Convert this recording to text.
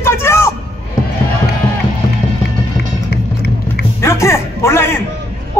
거지요? 이렇게 온라인.